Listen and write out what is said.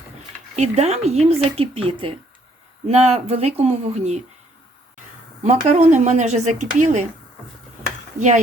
І дам їм закипіти на великому вогні. Макарони в мене вже закипіли. Я